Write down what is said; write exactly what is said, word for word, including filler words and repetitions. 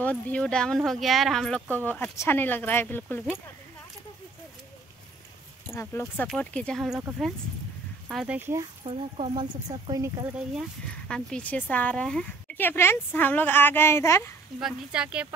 बहुत view down हो गया है और हम लोग को वो अच्छा नहीं लग रहा है बिल्कुल भी। तो आप लोग सपोर्ट कीजिए हम लोग को फ्रेंड्स। और देखिए उधर कोमल सब सब कोई निकल गई है, हम पीछे से आ रहे हैं। देखिए फ्रेंड्स हम लोग आ गए इधर बगीचा के।